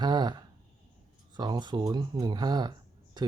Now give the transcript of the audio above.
5 2015